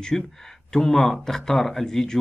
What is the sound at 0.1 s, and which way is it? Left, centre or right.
Speech, centre.